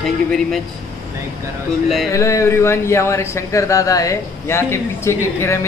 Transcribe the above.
Thank you very much. Like करो। Hello everyone, ये हमारे शंकर दादा है यहाँ के पीछे के।